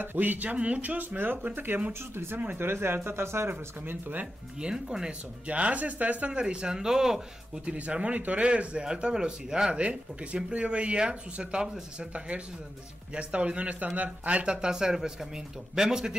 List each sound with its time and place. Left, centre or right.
0.0 s speech: right
4.6 s speech: centre
5.5 s speech: right; by 7.6 s centre
7.6 s speech: right
13.1 s speech: right